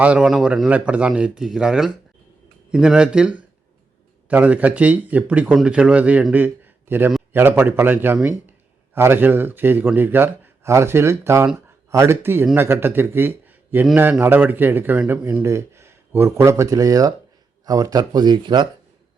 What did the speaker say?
ஆதரவான ஒரு நிலைப்பாடு தான் ஏற்றிருக்கிறார்கள். இந்த நேரத்தில் தனது கட்சியை எப்படி கொண்டு செல்வது என்று தெரியாமல் எடப்பாடி பழனிசாமி அரசியல் செய்து கொண்டிருக்கிறார். அரசியலில் தான் அடுத்து என்ன கட்டத்திற்கு என்ன நடவடிக்கை எடுக்க வேண்டும் என்று ஒரு குழப்பத்திலேயே தான் அவர் தற்போது இருக்கிறார்.